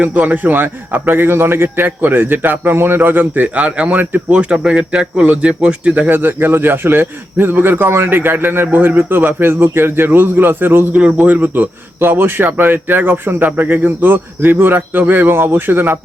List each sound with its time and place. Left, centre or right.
0.0 s a man's voice: right
6.1 s a man's voice: right
10.9 s a man's voice: right